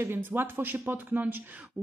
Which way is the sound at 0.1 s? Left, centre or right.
Right.